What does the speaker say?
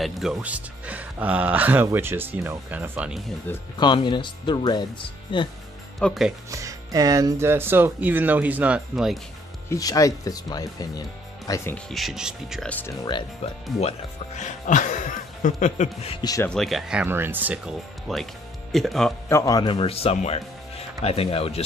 Ghost, which is, you know, kind of funny. And the communist, the Reds, yeah, okay. And so even though he's not like, that's my opinion, I think he should just be dressed in red, but whatever. He should have like a hammer and sickle like on him or somewhere. I think I would just